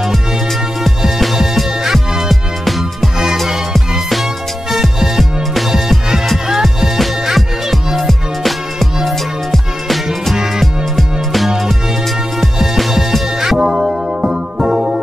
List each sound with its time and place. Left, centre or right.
1.2 s music: centre
4.1 s music: centre
6.5 s music: centre
8.1 s music: centre
10.3 s music: centre
13.6 s music: centre